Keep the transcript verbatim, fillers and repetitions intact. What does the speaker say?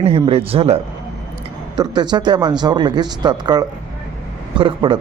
Haemorrhage झाला तर त्याचा त्या माणसावर लगेच तात्काळ फरक पडत.